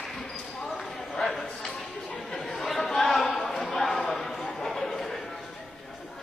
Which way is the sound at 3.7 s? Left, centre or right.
Centre.